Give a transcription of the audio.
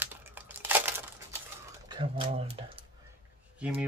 Come on. Give me.